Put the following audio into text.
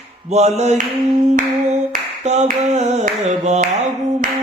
വലയുമോ തവ ബാഹുമൂലം.